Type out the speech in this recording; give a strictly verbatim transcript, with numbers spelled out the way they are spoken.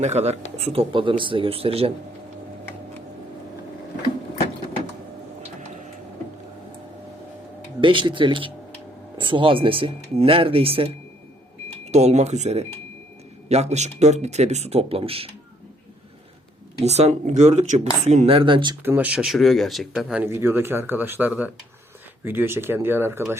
Ne kadar su topladığını size göstereceğim. beş litrelik su haznesi neredeyse dolmak üzere. Yaklaşık dört litre bir su toplamış. İnsan gördükçe bu suyun nereden çıktığına şaşırıyor gerçekten. Hani videodaki arkadaşlar da, video çeken diğer arkadaşlar.